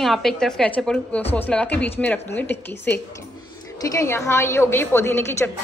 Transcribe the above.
यहाँ पे एक तरफ केचप और सॉस लगा के बीच में रख दूंगी टिक्की सेक के, ठीक है। यहाँ ये हो गई पुदीने की चटनी।